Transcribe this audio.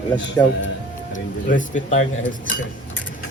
Lasyaw. Respitar nga ice cream.